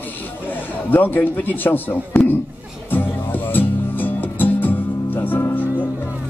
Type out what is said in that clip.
Donc, une petite chanson. Putain, ça marche.